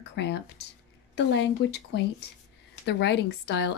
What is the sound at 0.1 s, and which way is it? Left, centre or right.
Speech, left.